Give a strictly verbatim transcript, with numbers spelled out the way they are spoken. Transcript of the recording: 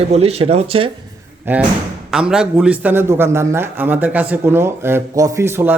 বলি, সেটা হচ্ছে আমরা গুলিস্তানের দোকানদার না, আমাদের কাছে কোনো কফি সোলার।